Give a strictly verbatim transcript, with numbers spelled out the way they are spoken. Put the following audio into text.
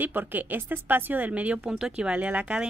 ¿Sí? Porque este espacio del medio punto equivale a la cadena.